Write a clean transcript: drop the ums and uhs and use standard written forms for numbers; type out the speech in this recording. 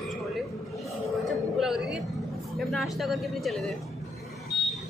छोले। जब भूख लग रही थी, जब नाश्ता करके अपने चले गए।